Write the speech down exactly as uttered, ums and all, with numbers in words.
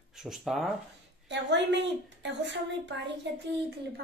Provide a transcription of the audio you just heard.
Σωστά. Εγώ, είμαι, εγώ θα είμαι η Πάρη γιατί τη λυπάμαι.